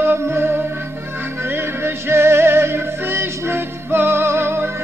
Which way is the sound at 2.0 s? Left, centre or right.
Right.